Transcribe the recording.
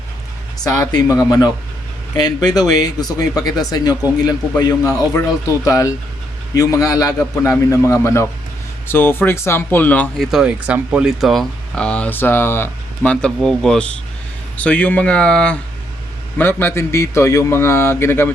Sa ating mga manok. And by the way, gusto kong ipakita sa inyo kung ilan po ba yung overall total yung mga alaga po namin ng mga manok. So for example, no, ito example ito sa month of August. So yung mga manok natin dito, yung mga ginagamit.